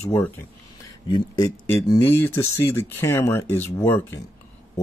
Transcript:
Working. It needs to see the camera is working.